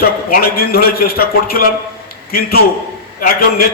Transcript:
অনেকদিন ধরে চেষ্টা করছিলাম, কিন্তু একজন।